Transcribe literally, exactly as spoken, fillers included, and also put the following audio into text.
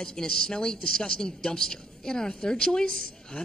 In a smelly, disgusting dumpster. And our third choice?